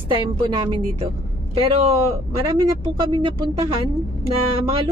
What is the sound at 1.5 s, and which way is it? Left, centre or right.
Speech, right.